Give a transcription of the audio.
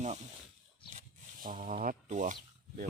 เนาะ ปาดตัว